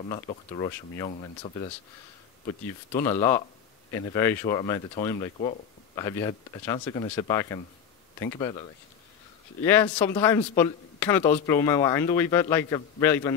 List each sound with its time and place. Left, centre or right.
0.1 s speech: centre